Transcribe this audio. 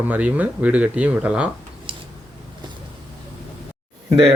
மாதிரியும் வீடு கட்டியும் விடலாம். இந்த